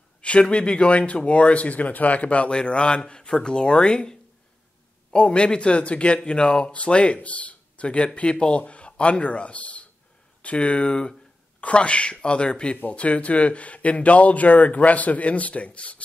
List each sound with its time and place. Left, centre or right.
0.2 s speech: left
2.5 s speech: left